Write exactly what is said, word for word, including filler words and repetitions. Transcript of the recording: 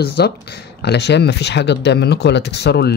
بالظبط علشان مفيش حاجة تضيع منكم ولا تكسروا.